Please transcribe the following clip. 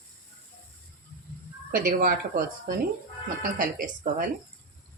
కొద్దిగా వాటర్ పోసుకొని మొత్తం కలిపేసుకోవాలి.